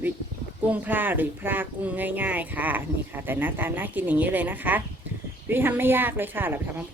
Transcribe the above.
กุ้งพร่าหรือพร่ากุ้งง่าย ๆ ค่ะนี่ค่ะ แต่หน้าตาน่ากินอย่างนี้เลยนะคะ วิธีทำไม่ยากเลยค่ะ เราไปทำ